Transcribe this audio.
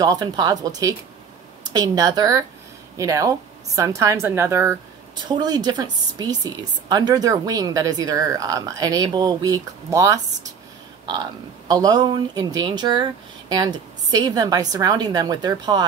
Dolphin pods will take another, you know, sometimes another totally different species under their wing that is either unable, weak, lost, alone, in danger, and save them by surrounding them with their pod.